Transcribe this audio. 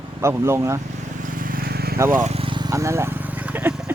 ว่าผมลงนะ เขาบอกอันนั้นแหละ